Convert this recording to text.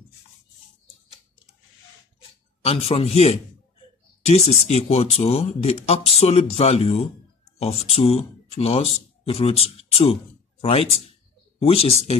And from here, this is equal to the absolute value of 2 plus root 2, right? Which is